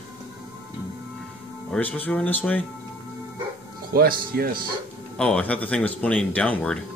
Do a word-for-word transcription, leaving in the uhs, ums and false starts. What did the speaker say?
Are we supposed to be going this way? Quest, yes. Oh, I thought the thing was pointing downward.